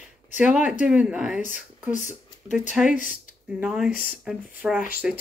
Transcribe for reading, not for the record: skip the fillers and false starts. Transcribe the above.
See, I like doing those because they taste nice and fresh. They